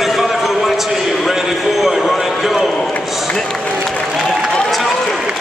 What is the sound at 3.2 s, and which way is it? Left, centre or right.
Run, centre.